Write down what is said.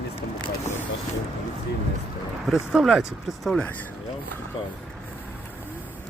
Міста Мукачева, старший поліції Несторова. Представляйте, представляйте. Я вам питаю.